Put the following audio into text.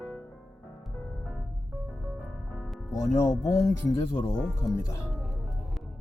원효봉 중계소로 갑니다.